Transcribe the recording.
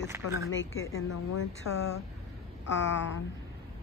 It's gonna make it in the winter.